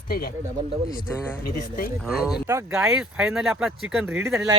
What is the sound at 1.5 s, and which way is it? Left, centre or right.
Speech, left.